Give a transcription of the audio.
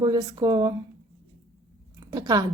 Обов'язково. Така.